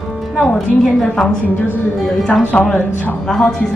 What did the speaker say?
那我今天的房型就是有一张双人床，然后其实。